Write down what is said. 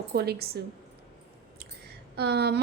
Colleagues.